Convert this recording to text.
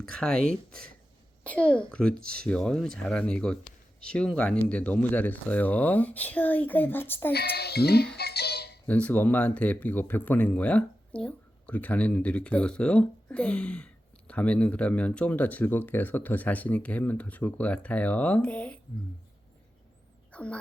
Kite. Two. 그렇지. 어유, 잘하네. 이거 쉬운 거 아닌데 너무 잘했어요. 쉬어, 이걸 맞추다니. 응? 연습 엄마한테 이거 100번 한 거야? 아니요. 그렇게 안 했는데 이렇게 읽었어요? 네. 다음에는 그러면 좀 더 즐겁게 해서 더 자신 있게 하면 더 좋을 것 같아요. 네. 엄마.